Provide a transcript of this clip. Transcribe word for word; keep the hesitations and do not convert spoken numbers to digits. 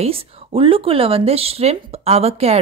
உள்ளுக்குள்ளே வந்து shrimp, avocado.